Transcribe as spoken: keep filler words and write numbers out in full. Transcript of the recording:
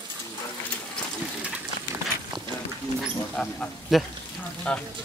दे।